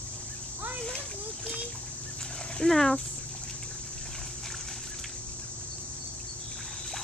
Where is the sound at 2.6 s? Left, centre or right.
Centre.